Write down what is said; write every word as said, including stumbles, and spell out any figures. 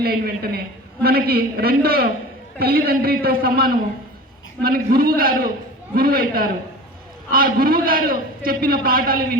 అయిన వెంటనే మనకి రెండో తల్లిదండ్రితో సమానము మన గురువు గారు గురువు అవుతారు. ఆ గురువు గారు చెప్పిన పాఠాలు విని.